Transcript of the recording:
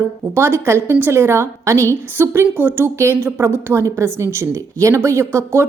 ఉపాధి కల్పించలేరా అని సుప్రీంకోర్టు కేంద్ర ప్రభుత్వాన్ని ప్రశ్నించింది. 81 కోట్ల.